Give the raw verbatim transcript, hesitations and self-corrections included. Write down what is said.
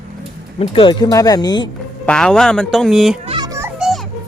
มันเกิดขึ้นมาแบบนี้ป๋าว่ามันต้องมี